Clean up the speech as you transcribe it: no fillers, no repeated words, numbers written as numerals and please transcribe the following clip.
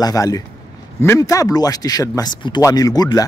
Lavalè. Menm tablo w achte Chandmas pou 3000 goud la.